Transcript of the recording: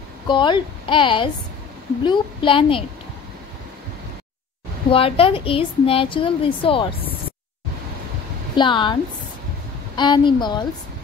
Called as blue planet. Water is natural resource. Plants, animals.